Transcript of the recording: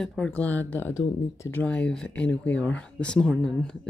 Super glad that I don't need to drive anywhere this morning.